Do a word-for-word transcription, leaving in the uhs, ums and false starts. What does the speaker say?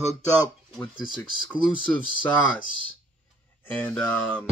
Hooked up with this exclusive sauce, and um,